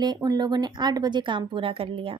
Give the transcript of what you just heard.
उन लोगों ने 8 बजे काम पूरा कर लिया।